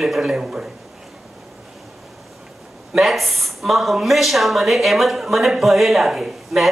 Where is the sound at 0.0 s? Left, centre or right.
Centre.